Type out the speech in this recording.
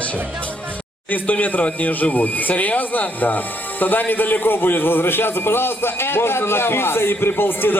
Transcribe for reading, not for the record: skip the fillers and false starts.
И 100 метров от нее живут. Серьезно? Да. Тогда недалеко будет возвращаться. Пожалуйста, это Можно напиться для вас. И приползти.